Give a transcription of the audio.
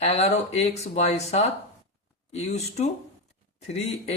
11x by 7 is to 3।